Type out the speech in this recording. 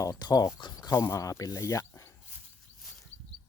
ต่อท่อเข้ามาเป็นระยะ